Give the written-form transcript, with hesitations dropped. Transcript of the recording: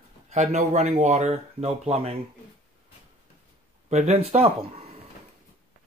Had no running water, no plumbing, but it didn't stop them.